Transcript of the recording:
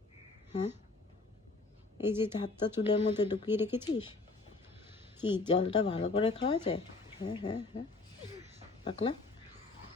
হ্যাঁ, এই যে হাতটা চুলের মধ্যে ঢুকিয়ে রেখেছিস, কি জলটা ভালো করে খাওয়া যায়? হ্যাঁ হ্যাঁ হ্যাঁ, পাকলা।